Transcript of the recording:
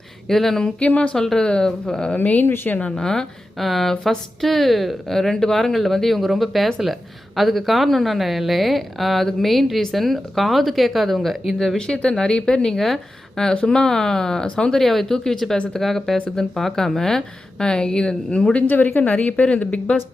இதில் நான் முக்கியமாக சொல்கிற மெயின் விஷயம் என்னென்னா, ஃபஸ்ட்டு 2 வாரங்களில் வந்து இவங்க ரொம்ப பேசலை. அதுக்கு காரணம் என்னன்னாலே, அதுக்கு மெயின் ரீசன் காது கேட்காதவங்க. இந்த விஷயத்தை நிறைய பேர் நீங்கள் சும்மா சௌந்தர்யாவை தூக்கி வச்சு பேசுறதுக்காக பேசுறதுன்னு பார்க்காம, இது முடிஞ்ச வரைக்கும் நிறைய பேர் இந்த பிக் பாஸ்.